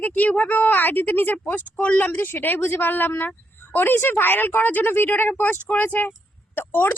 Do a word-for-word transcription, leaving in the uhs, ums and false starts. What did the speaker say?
কিভাবে ও আইডিতে নিজের পোস্ট করলো, আমি তো সেটাই বুঝে পারলাম না। ও নিশ্চয়ই ভাইরাল করার জন্য ভিডিওটাকে পোস্ট করেছে। তো ওর।